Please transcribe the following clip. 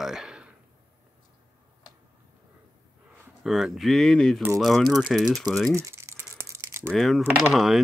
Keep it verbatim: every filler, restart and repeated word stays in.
All right, G needs an eleven to retain his footing. Rammed from behind.